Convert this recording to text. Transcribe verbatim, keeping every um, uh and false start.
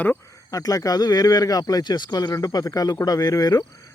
అట్లా కాదు, వేరువేరుగా అప్లై చేసుకోవాలి. రెండు పథకాలు కూడా వేరువేరు.